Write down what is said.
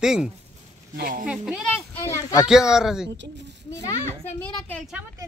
Tin. No. Miren, en la ¿A quién agarra así? Mira, se mira que el chamo tiene.